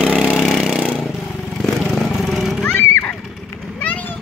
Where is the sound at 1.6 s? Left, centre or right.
Centre.